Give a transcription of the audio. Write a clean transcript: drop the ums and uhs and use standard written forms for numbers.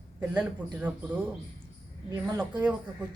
పిల్లలు పుట్టినప్పుడు మిమ్మల్ని ఒకే ఒక్క.